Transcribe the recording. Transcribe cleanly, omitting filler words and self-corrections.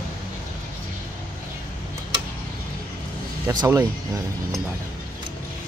Kép 6 ly. Rồi, mình bài.